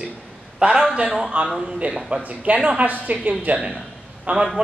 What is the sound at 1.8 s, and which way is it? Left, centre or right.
A woman's voice, right.